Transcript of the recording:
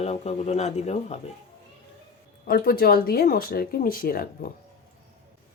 লঙ্কা গুঁড়ো না দিলেও হবে। অল্প জল দিয়ে মশলাটাকে মিশিয়ে রাখবো।